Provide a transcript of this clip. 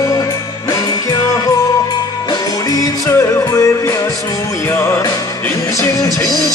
不惊雨，有你做伙拼输赢，人生亲。